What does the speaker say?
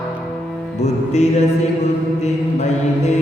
Buddhirasi buddhiṃ mayi te.